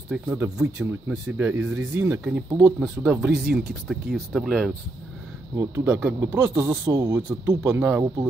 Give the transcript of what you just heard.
Их надо вытянуть на себя из резинок. Они плотно сюда в резинки такие вставляются. Вот туда как бы просто засовываются тупо на